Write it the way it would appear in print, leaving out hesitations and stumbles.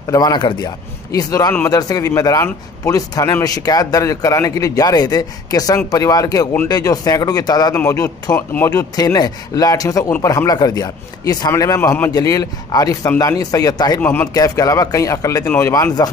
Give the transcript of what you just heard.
रवाना कर दिया। इस दौरान मदरसे के जिम्मेदारान पुलिस थाने में शिकायत दर्ज कराने के लिए जा रहे थे कि संघ परिवार के गुंडे जो सैकड़ों की तादाद में मौजूद थे ने लाठियों से उन पर हमला कर दिया। इस हमले में मोहम्मद जलील, आरिफ समदानी, सैयद ताहिर, मोहम्मद कैफ के अलावा कई अक़लियती नौजवान।